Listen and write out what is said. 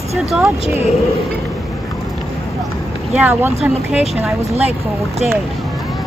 Too dodgy. Yeah, one time occasion I was late for all day.